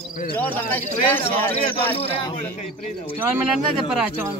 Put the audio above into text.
4 منٹ نه دے پرا 4۔